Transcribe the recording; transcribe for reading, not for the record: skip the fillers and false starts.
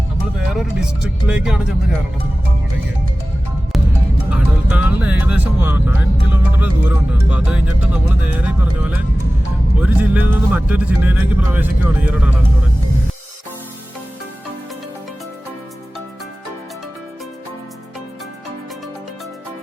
നമ്മൾ വേറൊരു ഡിസ്ട്രിക്റ്റിലേക്കാണ് ചെന്ന് കയറണത്. ഇവിടെ അങ്ങോട്ടേക്ക് അടൽ ടണലിന് ഏകദേശം 9 കിലോമീറ്റർ ദൂരമുണ്ട്. അപ്പൊ അത് കഴിഞ്ഞിട്ട് നമ്മൾ നേരെ ഈ പറഞ്ഞ പോലെ ഒരു ജില്ലയിൽ നിന്ന് മറ്റൊരു ജില്ലയിലേക്ക് പ്രവേശിക്കുകയാണ് ഈ ഒരു ടണലിലൂടെ.